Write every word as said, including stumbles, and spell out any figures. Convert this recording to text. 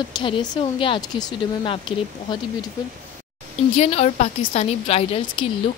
सब खैरियत से होंगे। आज की इस वीडियो में मैं आपके लिए बहुत ही ब्यूटीफुल इंडियन और पाकिस्तानी ब्राइडल्स की लुक।